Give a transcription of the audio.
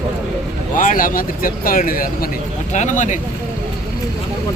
వాళ్ళ మంత్రి చెప్తా ఉండేది అనుమని. అట్లా అనమని.